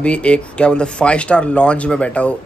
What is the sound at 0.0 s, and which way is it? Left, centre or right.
Speech, centre.